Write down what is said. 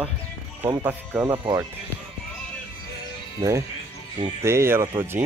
Como tá ficando a porta, né? Pintei ela todinha.